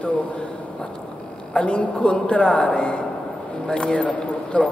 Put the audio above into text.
All'incontrare in maniera purtroppo.